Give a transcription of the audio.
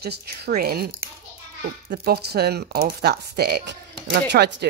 Just trim the bottom of that stick, and I've tried to do